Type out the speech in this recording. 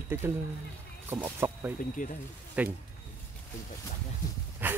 តិចទៅណាកុំអបសុកពេក ទិញគេដែរ ទិញ ទិញទៅដាច់។